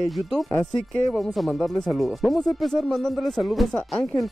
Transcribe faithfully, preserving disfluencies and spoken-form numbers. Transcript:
YouTube, así que vamos a mandarle saludos. Vamos a empezar mandándole saludos a Ángel.